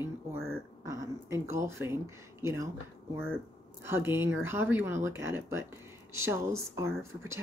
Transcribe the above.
Or engulfing, you know, or hugging, or however you want to look at it. But shells are for protection.